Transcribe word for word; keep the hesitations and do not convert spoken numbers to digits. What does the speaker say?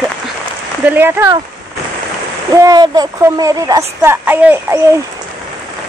गोलैयाथ'। ये देखो मेरी रास्ता, आयै आयै।